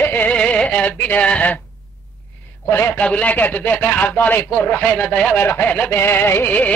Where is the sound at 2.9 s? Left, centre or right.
Centre.